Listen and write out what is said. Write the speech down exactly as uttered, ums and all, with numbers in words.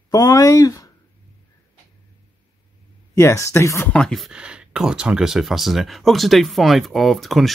Five? Yes, day five. God, time goes so fast, doesn't it? Welcome to day five of the Cornish.